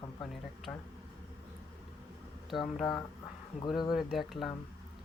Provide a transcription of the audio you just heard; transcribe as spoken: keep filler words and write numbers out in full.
কোম্পানির একটা। তো আমরা ঘুরে ঘুরে দেখলাম।